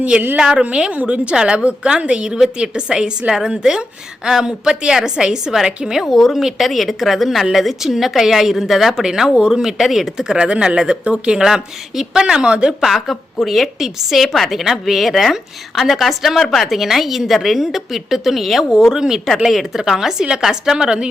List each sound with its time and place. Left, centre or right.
0.3 s a woman's voice: right
6.1 s a woman's voice: centre
9.6 s speech: centre
10.3 s a woman's voice: right
11.4 s speech: centre
12.2 s a woman's voice: right
12.8 s a woman's voice: centre
18.9 s speech: centre
20.7 s a woman's voice: right